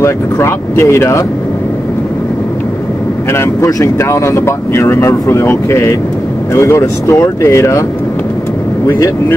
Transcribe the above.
Select crop data, and I'm pushing down on the button, you remember, for the OK, and we go to store data, we hit new.